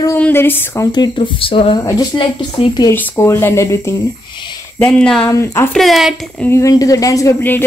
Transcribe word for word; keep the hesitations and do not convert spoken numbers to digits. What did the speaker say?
Room there is concrete roof, so I just like to sleep here. It's cold and everything. Then um, after that we went to the dance competition.